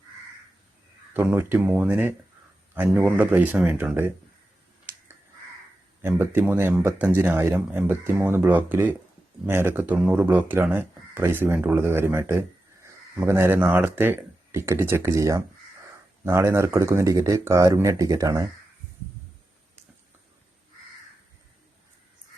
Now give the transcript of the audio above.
93-ന് 500-ന്റെ പ്രൈസും വീണിട്ടുണ്ട്. 83 85-ന് 1000. 83 ബ്ലോക്കിൽ മേലക്ക് 90 ബ്ലോക്കിലാണ് പ്രൈസ് വീണിട്ടുള്ളത് കാര്യമായിട്ട്. നമുക്ക് നേരെ നാളത്തെ ടിക്കറ്റ് ചെക്ക് ചെയ്യാം. നാളെ നറുക്കെടുക്കുന്ന ടിക്കറ്റ് കാരുണ്യ ടിക്കറ്റാണ്.